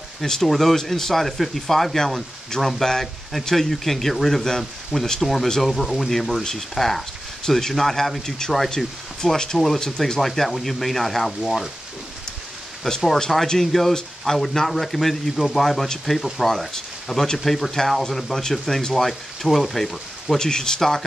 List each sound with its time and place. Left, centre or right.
0.2 s speech: centre
12.9 s speech: centre
20.3 s speech: centre